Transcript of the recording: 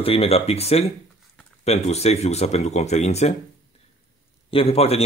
3 megapixeli pentru selfie-uri sau pentru conferințe. Iar pe partea din